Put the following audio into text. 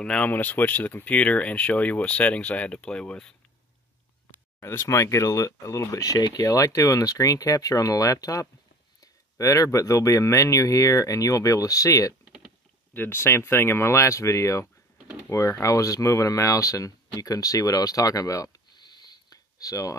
Now I'm going to switch to the computer and show you what settings I had to play with. This might get a little bit shaky. I like doing the screen capture on the laptop better, but there'll be a menu here and you won't be able to see it. Did the same thing in my last video where I was just moving a mouse and you couldn't see what I was talking about. So